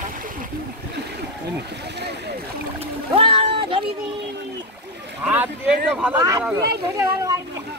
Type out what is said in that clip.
হাত দিয়েই তো ভালো ধরা যায়।